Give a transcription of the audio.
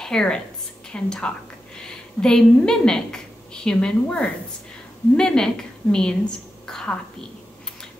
Parrots can talk. They mimic human words. Mimic means copy.